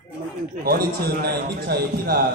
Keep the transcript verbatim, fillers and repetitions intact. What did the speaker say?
ขอเรียนเชิญนายวิชัยพิรา